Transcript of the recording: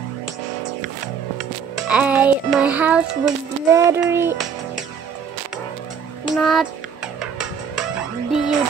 My house was literally not beautiful.